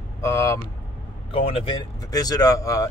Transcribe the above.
Going to visit a